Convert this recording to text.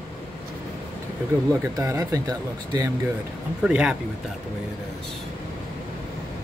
Take a good look at that. I think that looks damn good. I'm pretty happy with that the way it is.